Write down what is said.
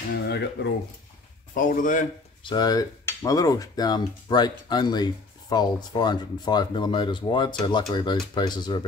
And I got a little folder there. So my little brake only folds 405 millimeters wide, so luckily these pieces are about